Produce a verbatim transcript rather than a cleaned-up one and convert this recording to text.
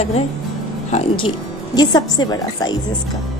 लग रहा है। हाँ, ये ये सबसे बड़ा साइज़ है इसका।